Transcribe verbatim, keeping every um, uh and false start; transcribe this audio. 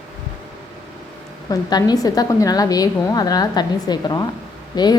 கொஞ்சம் தண்ணி சேர்த்தா கொஞ்சம் நல்லா வேகும், அதனால் தண்ணி சேர்க்குறோம். வேக.